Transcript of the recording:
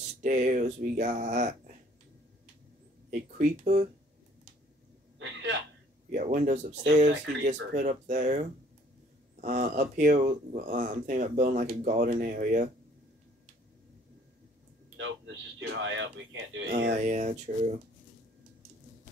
Stairs, we got a creeper. Yeah. We got windows upstairs he just put up there. Up here, I'm thinking about building like a garden area. Nope, this is too high up. We can't do it here. Yeah, true.